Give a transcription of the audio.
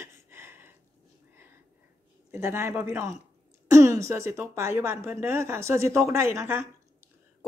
เป็นตาหน่ายบ่พี่น้อง ส่วนสิตกปลาอยู่บ้านเพิ่นเด้อค่ะ ส่วนสิตกได้นะคะ